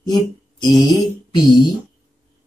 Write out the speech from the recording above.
A P.